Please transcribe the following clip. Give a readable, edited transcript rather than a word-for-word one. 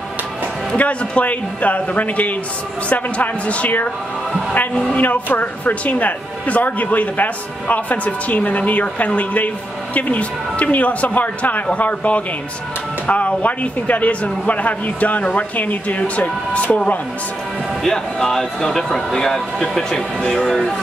You guys have played the Renegades 7 times this year, and you know, for a team that is arguably the best offensive team in the New York Penn League, they've given you some hard time or hard ball games. Why do you think that is, and what have you done, or what can you do to score runs? Yeah, it's no different. They got good pitching. They were